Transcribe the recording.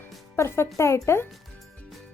പെർഫെക്റ്റായിട്ട്.